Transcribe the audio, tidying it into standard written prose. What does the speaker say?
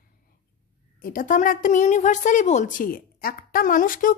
এটা তো আমরা একদম ইউনিভার্সালি বলছি, একটা মানুষকেও।